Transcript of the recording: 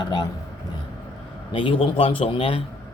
รัง ในคิวของพรส่งนะ